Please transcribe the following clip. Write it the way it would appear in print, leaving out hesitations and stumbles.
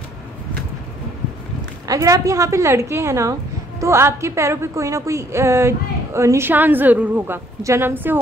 अगर आप यहाँ पे लड़के हैं ना तो आपके पैरों पे कोई ना कोई निशान ज़रूर होगा, जन्म से।